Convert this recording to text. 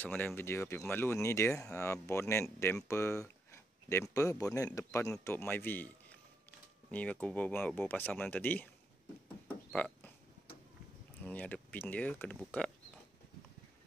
Sama dengan video api pemalu ni dia, bonnet damper bonnet depan untuk Myvi. Ni aku baru pasang malam tadi. Pak. Ni ada pin dia, kena buka.